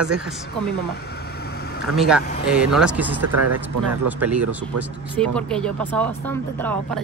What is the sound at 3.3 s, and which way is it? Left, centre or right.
Speech, right.